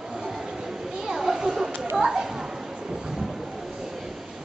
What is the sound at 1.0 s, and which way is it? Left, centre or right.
Children playing, centre.